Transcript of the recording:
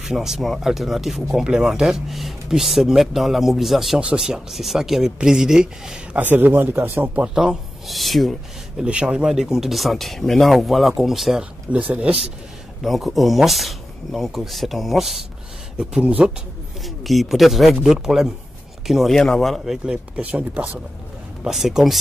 Financement alternatif ou complémentaire puisse se mettre dans la mobilisation sociale. C'est ça qui avait présidé à cette revendication portant sur le changement des comités de santé. Maintenant, voilà qu'on nous sert le CDS, donc un monstre, donc c'est un monstre, et pour nous autres, qui peut-être règle d'autres problèmes qui n'ont rien à voir avec les questions du personnel. Parce que c'est comme